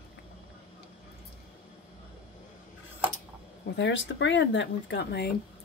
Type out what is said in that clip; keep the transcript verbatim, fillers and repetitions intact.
Well, there's the bread that we've got made.